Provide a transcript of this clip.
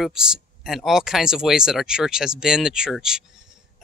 And all kinds of ways that our church has been the church.